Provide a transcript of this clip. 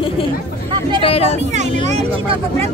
Pero sí.